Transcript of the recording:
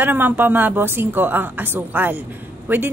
Ito naman po mga bossing ko ang asukal. Pwede